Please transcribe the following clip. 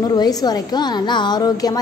100 வயசு வரைக்கும் நல்லா ஆரோக்கியமாக.